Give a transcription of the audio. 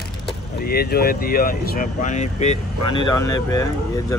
और ये जो है दिया, इसमें पानी डालने पे ये जल।